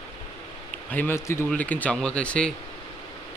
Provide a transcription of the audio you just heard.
भाई मैं उतनी दूर लेकिन जाऊंगा कैसे?